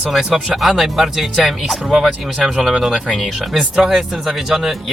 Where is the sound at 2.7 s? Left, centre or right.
Right.